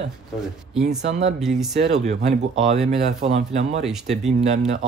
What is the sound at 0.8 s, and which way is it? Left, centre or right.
Speech, right.